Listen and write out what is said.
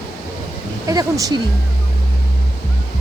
এই দেখুন সিঁড়ি।